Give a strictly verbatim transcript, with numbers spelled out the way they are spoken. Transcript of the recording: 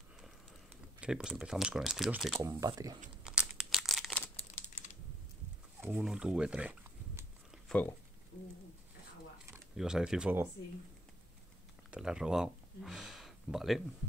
Ok, pues empezamos con estilos de combate. uno, dos, tres. Fuego. Uh, agua. ¿Ibas a decir fuego? Sí. Te la has robado. Vale.